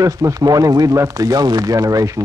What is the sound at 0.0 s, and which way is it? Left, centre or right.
Speech, right.